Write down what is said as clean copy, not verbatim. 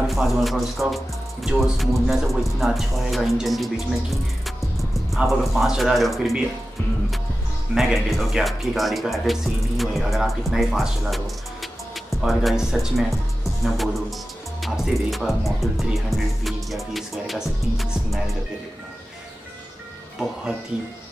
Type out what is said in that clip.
Fast बोल रहा हूँ, इसका जो स्मूथनेस है वो इतना अच्छा आएगा इंजन के बीच में कि आप अगर फास्ट चला रहे हो फिर भी मैं गारंटी देता हूँ कि आपकी गाड़ी का एवरेज सेम ही होएगा अगर आप कितना ही फास्ट चला रहे हो। और गाइस सच में मैं बोलूँ, आप सिर्फ एक बार मोटुल 300 V या V square का सिर्फ इंजन स्मेल करके देखना, बहुत ही।